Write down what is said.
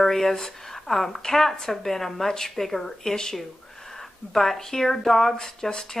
Areas, cats have been a much bigger issue. But here, dogs just